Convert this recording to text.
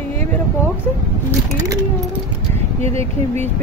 ये मेरा बॉक्स है, यकीन नहीं आ रहा। ये देखें बीच।